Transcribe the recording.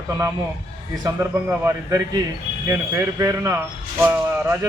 ఈ సందర్భంగా వారిద్దరికీ నేను పేరు పేరున రాజేష్.